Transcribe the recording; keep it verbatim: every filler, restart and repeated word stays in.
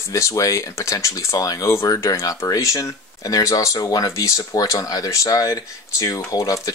this way and potentially falling over during operation. And there's also one of these supports on either side to hold up the